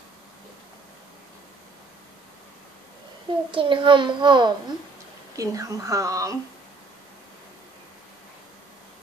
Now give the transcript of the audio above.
กลิ่นหอมหอม กลิ่นหอมหอม